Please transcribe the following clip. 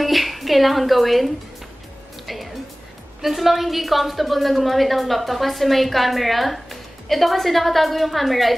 Kailangan gawin. Ayan. Dun sa mga hindi comfortable na gumamit ng laptop kasi may camera. Ito kasi nakatago yung camera.